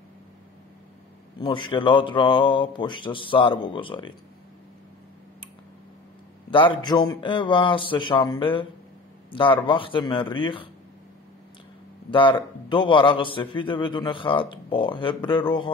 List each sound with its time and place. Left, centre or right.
1.4 s a man's voice: left
6.5 s a man's voice: left
12.1 s a man's voice: left